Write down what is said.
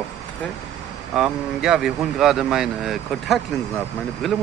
Okay. Ja, wir holen gerade meine Kontaktlinsen ab. Meine Brille.